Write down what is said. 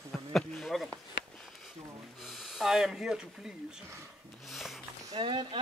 You're welcome. I am here to please. And